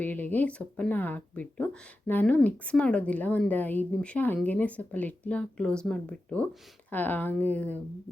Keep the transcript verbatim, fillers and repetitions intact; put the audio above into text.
ಬೇಳೆಗೆ ಸೊಪ್ಪನ್ನು ಹಾಕಿಬಿಟ್ಟು ನಾನು ಮಿಕ್ಸ್ ಮಾಡೋದಿಲ್ಲ, ಒಂದು ಐದು ನಿಮಿಷ ಹಾಗೇ ಸ್ವಲ್ಪ ಲಿಡ್ನ ಕ್ಲೋಸ್ ಮಾಡಿಬಿಟ್ಟು.